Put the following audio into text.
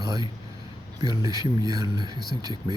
Birleşim yerleşkesini çekmeyi.